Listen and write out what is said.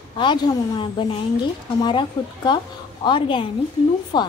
आज हम बनाएंगे हमारा खुद का ऑर्गेनिक लूफा।